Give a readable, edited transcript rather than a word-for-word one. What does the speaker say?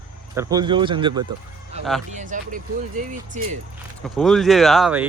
તાર ફૂલ જોવું છે ને, બતાવ. ઓડિયન્સ આપણી ફૂલ જેવી જ છે. ફૂલ જે, હા ભાઈ.